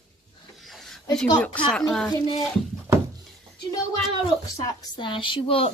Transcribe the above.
It's got catnip in it. Do you know why my rucksack's there? She won't.